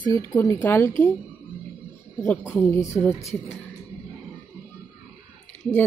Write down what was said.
Seed को निकाल के रखूँगी सुरक्षित।